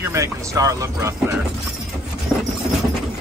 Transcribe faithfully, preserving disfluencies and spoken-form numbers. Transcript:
You're making Star look rough there.